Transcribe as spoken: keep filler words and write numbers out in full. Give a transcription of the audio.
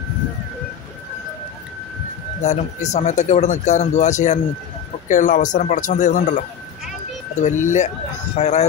എന്തായാലും ഈ സമയത്തൊക്കെ ഇവിടെ നിൽക്കാനും ദുആ ചെയ്യാനും ഒക്കെയുള്ള അവസരം പടച്ചോൻ തരുന്നുണ്ടല്ലോ, അത് വലിയ ഹൈറായ.